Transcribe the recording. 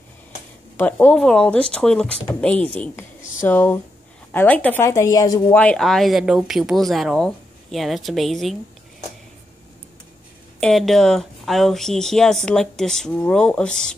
But overall, this toy looks amazing. So, I like the fact that he has white eyes and no pupils at all. Yeah, that's amazing. And he has like this row of